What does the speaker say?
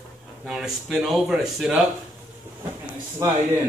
Now when I spin over, I sit up and I slide in.